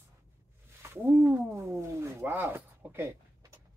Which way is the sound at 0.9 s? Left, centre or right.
Right.